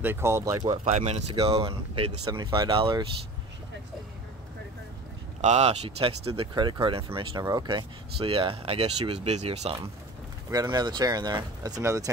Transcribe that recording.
They called like, what, 5 minutes ago and paid the $75. She texted me her credit card information. Ah, she texted the credit card information over. Okay. So yeah, I guess she was busy or something. We got another chair in there. That's another 10.